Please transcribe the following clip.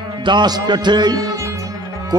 داس پٮ۪ٹھے۔